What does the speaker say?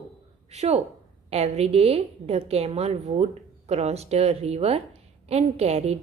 So every day the camel would cross the river and carry.